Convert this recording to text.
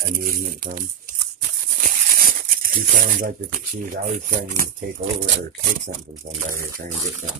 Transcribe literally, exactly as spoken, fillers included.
amusement from. She sounds like she's always trying to take over or take something from somebody or trying to get something.